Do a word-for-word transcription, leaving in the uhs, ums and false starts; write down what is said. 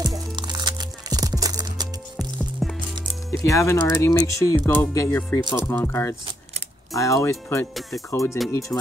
If you haven't already, make sure you go get your free Pokemon cards. I always put the codes in each of my